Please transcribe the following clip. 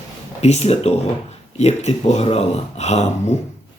Після того, як ти пограла гамму.